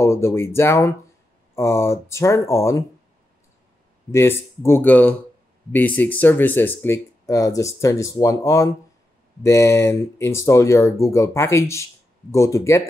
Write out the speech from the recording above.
All the way down, turn on this Google Basic Services. Click, just turn this one on, then install your Google package, go to get.